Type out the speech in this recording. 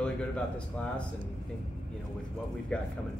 Really good about this class, and think, you know, with what we've got coming.